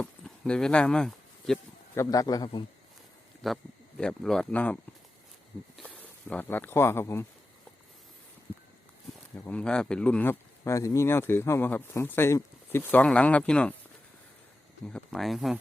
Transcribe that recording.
ได้เวลามาเก็บกับดักแล้วครับผม ดับแบบหลอดนะครับ หลอดรัดข้อครับผม เดี๋ยวผมพาไปรุ่นครับว่าสิมีแนวถือเข้ามาครับ ผมใส่12หลังครับพี่น้อง นี่ครับไม้ห้อง